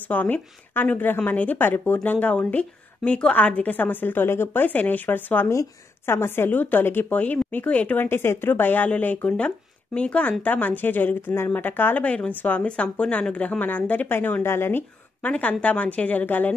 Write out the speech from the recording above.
స్వామి అనుగ్రహం అనేది పరిపూర్ణంగా ఉండి మీకు ఆర్థిక సమస్యలు తొలగిపోయి, శనేశ్వర స్వామి సమస్యలు తొలగిపోయి మీకు ఎటువంటి శత్రు భయాలు లేకుండా మీకు అంతా మంచి జరుగుతుందన్నమాట. కాలభైరవ స్వామి సంపూర్ణ అనుగ్రహం మన అందరిపైన ఉండాలని, మనకంతా మంచి జరగాలని.